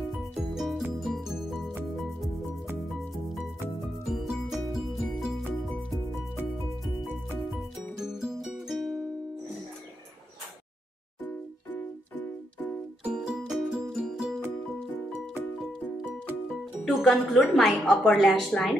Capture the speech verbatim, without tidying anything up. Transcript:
To conclude my upper lash line,